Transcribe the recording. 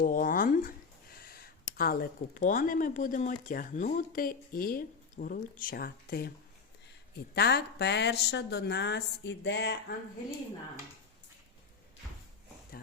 Але купони ми будемо тягнути і вручати. І так, перша до нас іде Ангеліна.